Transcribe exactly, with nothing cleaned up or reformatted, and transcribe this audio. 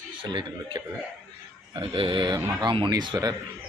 சிலைகள் வைக்கிறது. அது மகாமுனீஸ்வரர்.